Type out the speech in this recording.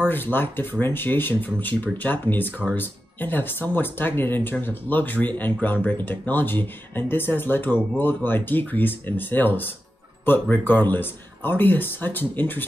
Cars lack differentiation from cheaper Japanese cars and have somewhat stagnated in terms of luxury and groundbreaking technology, and this has led to a worldwide decrease in sales. But regardless, Audi is such an interesting